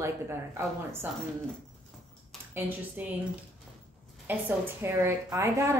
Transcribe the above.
Like the back. I want something interesting, esoteric. I got